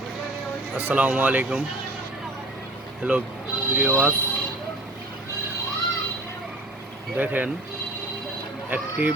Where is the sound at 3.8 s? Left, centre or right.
Right.